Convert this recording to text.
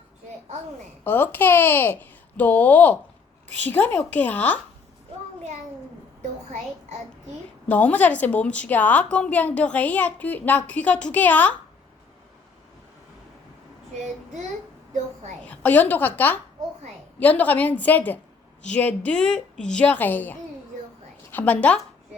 J'ai un nez. 오케이. 너 귀가 몇 개야? Combien d'oreilles as-tu? 너무 잘했어요. 몸축이야. Combien d'oreilles as-tu? 나 귀가 두 개야. J'ai deux oreilles. 연독 할까? Oreilles. 연독하면 Z. J'ai deux oreilles. Deux oreilles. 한 번 더.